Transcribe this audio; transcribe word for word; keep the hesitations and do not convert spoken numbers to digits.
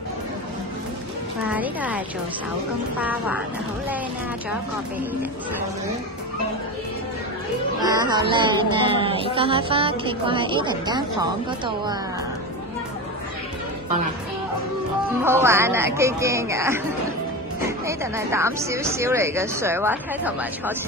哇！呢度係做手工花環啊，好靚啊！做一個俾 Aiden 先。哇，好靚啊！而家開返屋企掛喺 Aiden 間房嗰度啊！唔好玩啊，幾驚啊！Aiden 係膽小小嚟嘅，上滑梯同埋坐。